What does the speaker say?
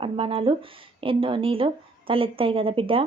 అనుమానాలు ఎన్నో నీలో తలెత్తాయి కదా బిడ్డ.